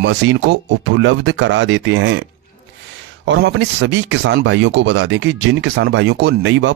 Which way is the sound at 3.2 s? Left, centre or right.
Right.